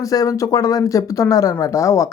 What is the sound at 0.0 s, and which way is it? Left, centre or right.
Speech, left.